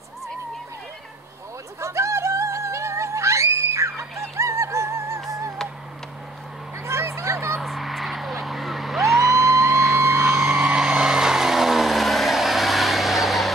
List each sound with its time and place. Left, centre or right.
1.8 s music: right
6.9 s a sound: right
7.5 s vehicle: centre